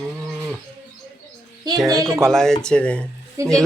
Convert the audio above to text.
ఏం చేయలేదు. కొలా తెచ్చేది.